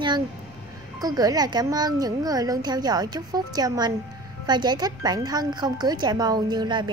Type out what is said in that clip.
Nhân. Cô gửi lời cảm ơn những người luôn theo dõi chúc phúc cho mình và giải thích bản thân không cưới chạy bầu như lời.